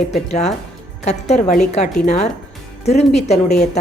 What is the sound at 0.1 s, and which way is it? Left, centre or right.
A woman's voice, left.